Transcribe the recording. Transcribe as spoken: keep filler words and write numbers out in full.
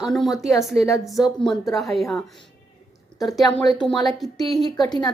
अनुमती असलेला जप मंत्र आहे हा. तर त्यामुळे तुम्हाला कितीही कठीण.